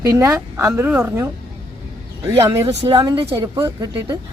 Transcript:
പിന്നെ അമീർ പറഞ്ഞു, ഈ അമീർ ഇസ്ലാമിന്റെ ചെരുപ്പ് കിട്ടിയിട്ട്.